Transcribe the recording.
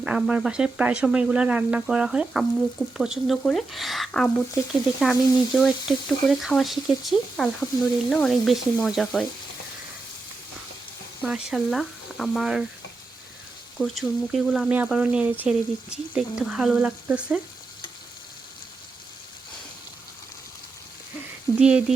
আমার বাসায় প্রায় সময় এগুলো রান্না করা হয়, আম্মু খুব পছন্দ করে। আম্মু থেকে দেখে আমি নিজেও একটু একটু করে খাওয়া শিখেছি। আলহামদুলিল্লাহ অনেক বেশি মজা হয় মাশাল্লাহ। আমার কচুরমুখিগুলো আমি আবারও নেড়ে ছেড়ে দিচ্ছি, দেখতে ভালো লাগতেছে। দিয়ে।